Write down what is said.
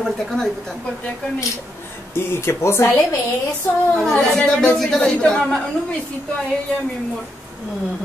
Voltea con la diputada. Voltea con ella. ¿Y qué pose? Dale beso. A ver, besito, besito a la diputada. Mamá, un besito a ella, mi amor.